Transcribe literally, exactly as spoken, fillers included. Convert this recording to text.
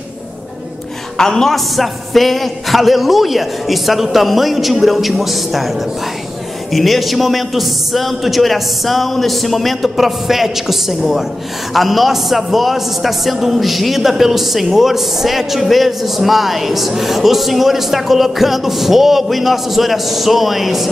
A nossa fé, aleluia, está do tamanho de um grão de mostarda, Pai. E neste momento santo de oração, nesse momento profético, Senhor, a nossa voz está sendo ungida pelo Senhor sete vezes mais. O Senhor está colocando fogo em nossas orações.